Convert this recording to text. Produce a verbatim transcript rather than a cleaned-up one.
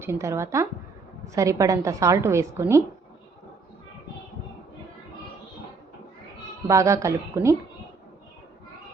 వచ్చిన తర్వాత సరిపడంత సాల్ట్ వేసుకొని బాగా కలుపుకుని.